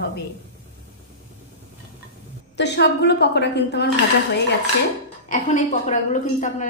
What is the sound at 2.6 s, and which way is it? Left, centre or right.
A woman's voice, left.